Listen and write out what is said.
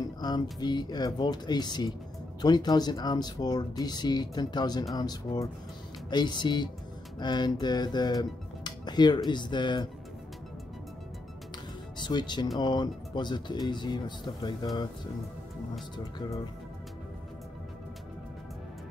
Amp V volt AC, 20,000 amps for DC, 10,000 amps for AC. And the here is the switching on, positive, easy, and stuff like that, and master color.